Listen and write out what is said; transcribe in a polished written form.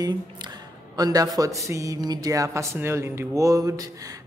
Under 40 media personnel in the world.